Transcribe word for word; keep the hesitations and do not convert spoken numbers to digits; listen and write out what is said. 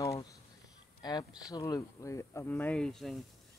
Absolutely amazing.